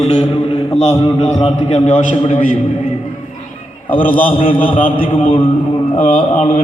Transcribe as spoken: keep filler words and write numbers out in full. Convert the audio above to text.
അള്ളാഹുവിനോട് പ്രാർത്ഥിക്കാൻ വേണ്ടി ആവശ്യപ്പെടുകയും അവർ അള്ളാഹുവിനോട് പ്രാർത്ഥിക്കുമ്പോൾ ആളുകൾ.